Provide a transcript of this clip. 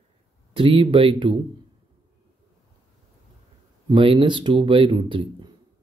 3 by 2 minus 2 by root 3.